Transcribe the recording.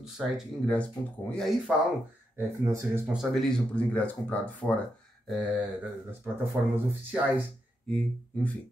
Do site ingresso.com. E aí falam que não se responsabilizam por ingressos comprados fora das plataformas oficiais e, enfim.